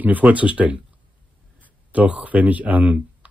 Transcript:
Mir vorzustellen. Doch wenn ich an